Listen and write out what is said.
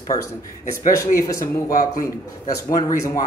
Person, especially if it's a move out cleaning. That's one reason why.